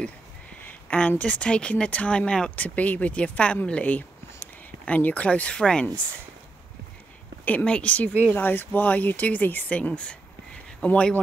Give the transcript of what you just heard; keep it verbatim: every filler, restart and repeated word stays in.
And just taking the time out to be with your family and your close friends, it makes you realise why you do these things and why you want.